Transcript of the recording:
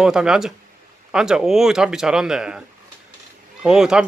담비 앉아. 앉아. 오, 담비 잘했네. 오, 담비.